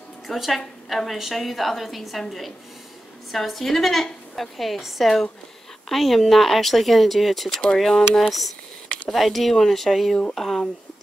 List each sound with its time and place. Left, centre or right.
0.3 s a woman's voice: centre
7.5 s speech: left
7.8 s a woman's voice: centre